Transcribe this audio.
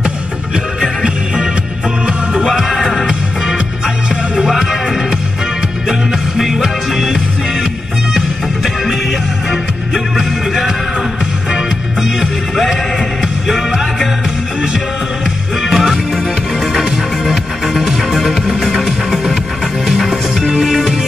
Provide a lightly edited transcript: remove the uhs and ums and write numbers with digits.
Look at me, pull on the wire. I tell you why. Don't ask me what you see. Take me up, you bring me down. Music play, you're like an illusion.